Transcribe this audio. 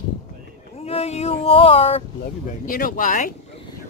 No, you are. Love you, baby. You know why?